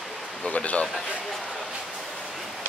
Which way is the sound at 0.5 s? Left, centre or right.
Left.